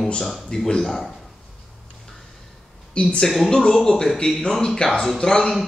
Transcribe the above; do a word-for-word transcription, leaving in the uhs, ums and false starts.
Di quell'area. In secondo luogo perché in ogni caso tra